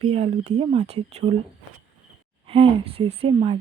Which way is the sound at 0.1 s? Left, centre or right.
Right.